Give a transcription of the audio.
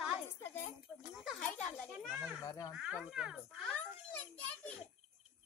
ఇంత హైట్. మనది మరీ అంచుకలుతుంది.